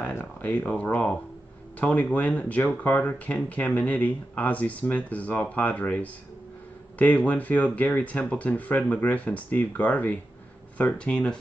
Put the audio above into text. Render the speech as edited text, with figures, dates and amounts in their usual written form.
8 overall. Tony Gwynn, Joe Carter, Ken Caminiti, Ozzie Smith. This is all Padres. Dave Winfield, Gary Templeton, Fred McGriff, and Steve Garvey. 13 of